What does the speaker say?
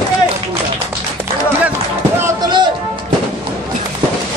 ঠিক আছে।